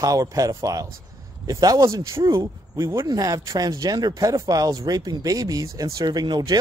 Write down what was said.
Power pedophiles. If that wasn't true, we wouldn't have transgender pedophiles raping babies and serving no jail.